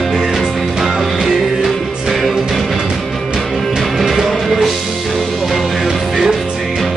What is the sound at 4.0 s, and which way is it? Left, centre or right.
Music, centre.